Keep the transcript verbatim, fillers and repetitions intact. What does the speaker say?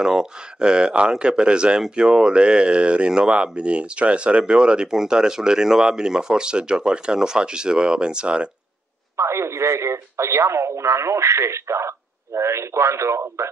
Eh, anche per esempio le rinnovabili, cioè sarebbe ora di puntare sulle rinnovabili, ma forse già qualche anno fa ci si doveva pensare. Ma io direi che paghiamo una non scelta, eh, in quanto